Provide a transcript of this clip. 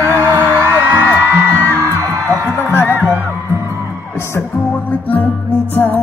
ขอบคุณมากๆครับผม ฉันก็หวังลึกๆในใจ